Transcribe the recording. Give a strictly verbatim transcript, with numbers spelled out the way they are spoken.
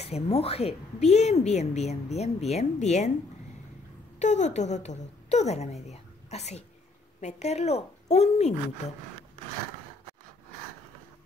Se moje bien, bien, bien, bien, bien, bien. Todo, todo, todo, toda la media. Así. Meterlo un minuto.